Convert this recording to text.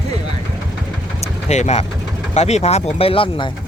เท่มาก เท่มาก ไปพี่พาผมไปล่อนหน่อย